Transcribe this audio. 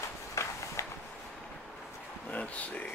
Let's see.